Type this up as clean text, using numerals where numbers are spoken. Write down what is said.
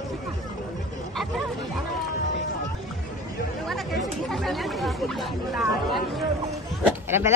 Guarda che adesso gli Era bella.